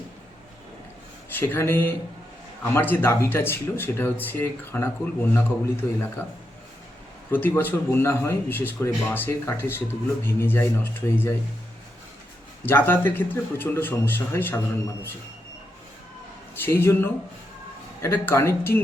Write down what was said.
সেখানে আমার যে দাবিটা ছিল সেটা হচ্ছে খানাকুল বন্যা কবলিত এলাকা, প্রতি বছর বন্যা হয়, বিশেষ করে বাঁশের কাঠের সেতুগুলো ভেঙে যায়, নষ্ট হয়ে যায়, যাতায়াতের ক্ষেত্রে প্রচণ্ড সমস্যা হয় সাধারণ মানুষের। সেই জন্য একটা কানেক্টিং।